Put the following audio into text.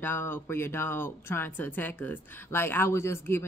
Dog for your dog trying to attack us. Like, I was just giving.